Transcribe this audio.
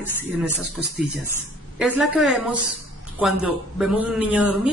Y de nuestras costillas. Es la que vemos cuando vemos un niño dormido.